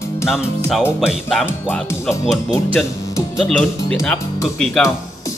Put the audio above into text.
5, 6, 7, 8 quả tụ lọc nguồn 4 chân, tụ rất lớn, điện áp cực kỳ cao.